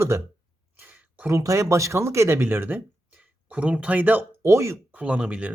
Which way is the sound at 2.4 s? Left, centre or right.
Right.